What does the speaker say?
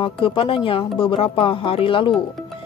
kepadanya beberapa hari lalu.